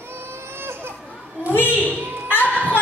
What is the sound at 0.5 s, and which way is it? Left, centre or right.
Baby cry, right.